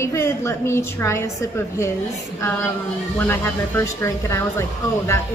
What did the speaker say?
David let me try a sip of his when I had my first drink, and I was like, oh, that